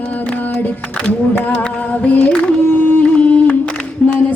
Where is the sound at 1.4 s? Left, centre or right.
Left.